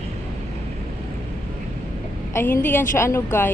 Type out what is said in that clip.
Ay hindi yan siya ano guys.